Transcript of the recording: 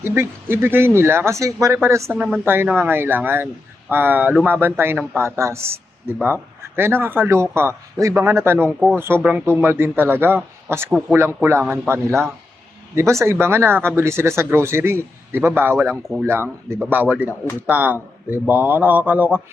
Ibigay nila kasi pare-pares lang naman tayo nangangailangan. Lumaban tayo ng patas, 'di ba? Kaya nakakaloka. Yung iba nga natanong ko, sobrang tumal din talaga, tas kukulang-kulangan pa nila. 'Di ba sa iba nga nakakabili sila sa grocery, 'di ba bawal ang kulang, 'di ba bawal din ang utang, 'di ba? Nakakaloka.